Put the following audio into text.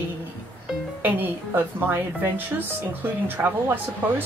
Any of my adventures, including travel, I suppose.